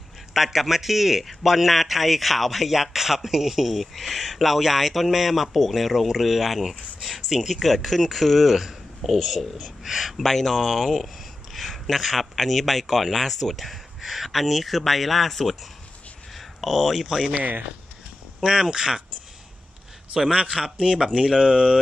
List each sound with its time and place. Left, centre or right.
0.3 s speech: centre
8.5 s a man's voice: centre
10.2 s speech: centre
18.4 s speech: right
20.2 s speech: right